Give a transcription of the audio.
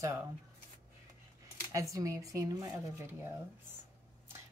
So, as you may have seen in my other videos,